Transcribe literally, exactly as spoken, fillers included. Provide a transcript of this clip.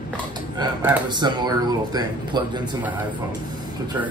Um, I have a similar little thing plugged into my iPhone to charge.